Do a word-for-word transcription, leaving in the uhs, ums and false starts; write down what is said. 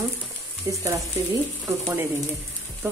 इस तरह से भी कुक होने देंगे। तो।